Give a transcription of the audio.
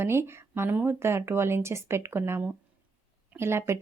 మనము 12 ఇంచెస్ పెట్టుకున్నాము. ఇలా.